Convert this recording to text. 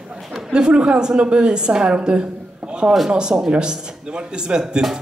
Nu får du chansen att bevisa här om du har någon sångröst. Det var lite svettigt.